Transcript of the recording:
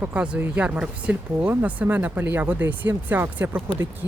Показую ярмарок в Сільпо на Семена Палія в Одесі. Ця акція проходить.